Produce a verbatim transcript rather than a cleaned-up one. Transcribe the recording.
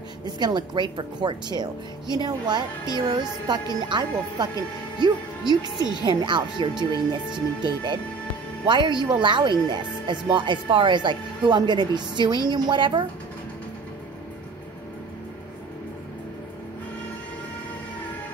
This is gonna look great for court too. You know what? Thero's fucking, I will fucking, you, you see him out here doing this to me, David. Why are you allowing this as, as far as like who I'm gonna be suing and whatever?